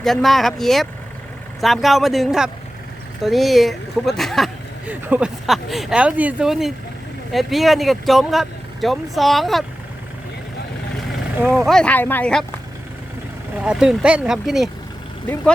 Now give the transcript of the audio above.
ยันมาครับ EF 39มาดึงครับ ตัวนี้คูปตา คูปตา L40นี่ AP กันนี่ก็จมครับ จมสองครับ โอ้ยถ่ายใหม่ครับ ตื่นเต้นครับที่นี่ ลืมกด